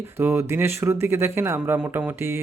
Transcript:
তো দিনের শুরুর দিকে দেখেন আমরা মোটামুটি